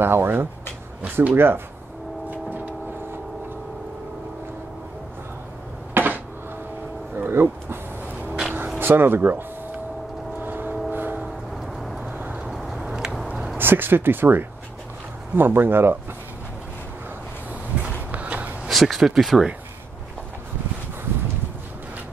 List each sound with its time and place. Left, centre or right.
0.0 s speech: right
2.2 s vehicle: right
5.9 s a sound: right
8.1 s vehicle: right
8.7 s speech: right
10.4 s vehicle: right
10.9 s train: right
12.1 s vehicle: right
12.4 s a sound: centre
12.8 s a sound: centre
13.6 s speech: right
17.7 s a sound: centre
18.7 s speech: centre